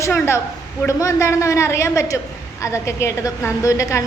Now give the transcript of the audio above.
ഉണ്ടാവും. കുടുംബം എന്താണെന്ന് അവൻ അറിയാൻ പറ്റും. അതൊക്കെ കേട്ടതും നന്ദുവിന്റെ കണ്ണ്.